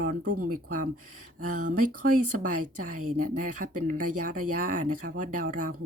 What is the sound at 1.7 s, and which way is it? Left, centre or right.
Speech, right.